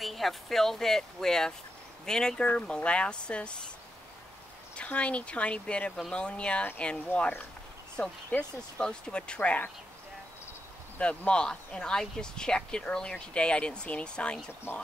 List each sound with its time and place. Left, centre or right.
0.0 s speech: centre
4.7 s speech: left
11.0 s speech: centre